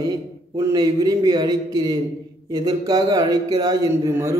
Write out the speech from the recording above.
உன்னை விரும்பி அழைக்கிறேன், எதற்காக அழைக்கிறாய் என்று மறு.